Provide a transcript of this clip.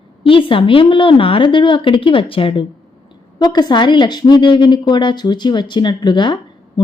ఈ సమయంలో నారదుడు అక్కడికి వచ్చాడు. ఒక్కసారి లక్ష్మీదేవిని కూడా చూచి వచ్చినట్లుగా.